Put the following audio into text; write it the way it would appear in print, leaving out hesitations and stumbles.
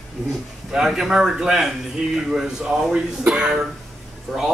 But I can remember Glenn. He was always there for all.